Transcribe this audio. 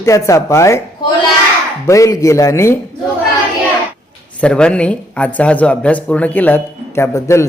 त्याचा पाय, बैल गेलानी. सर्वांनी आजचा हा जो अभ्यास पूर्ण केलात त्याबद्दल.